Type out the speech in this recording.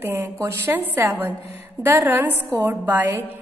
हैं। Question 7, the run scored by